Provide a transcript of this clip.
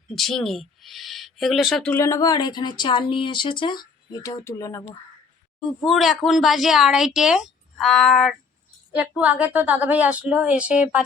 ঝিঙে, এগুলো সব তুলে নেবো। আর এখানে চাল নিয়ে এসেছে, এটাও তুলে নেবো। দুপুর এখন বাজে 2:30। আর একটু আগে তো দাদাভাই আসলো, এসে।